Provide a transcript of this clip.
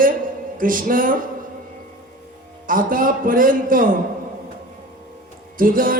कृष्णा, आतापर्यंत तुझा.